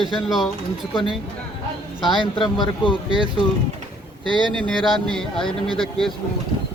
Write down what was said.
స్టేషన్లో ఉంచుకొని సాయంత్రం వరకు కేసు చేయని నేరాన్ని ఆయన మీద కేసు.